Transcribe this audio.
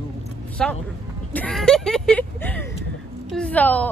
Something. So.